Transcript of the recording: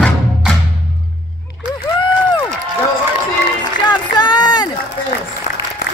Woohoo! Go Ortiz! Good job, son! Got this.